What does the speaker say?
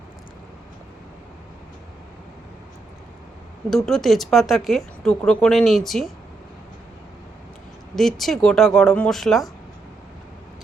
দুটো তেজপাতাকে টুকরো করে নিয়েছি। দিচ্ছি গোটা গরম মশলা।